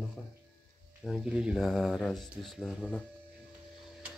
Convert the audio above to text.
Yangiliklar, aziz do'stlar, mana.